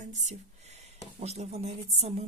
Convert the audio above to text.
Можливо, навіть самим.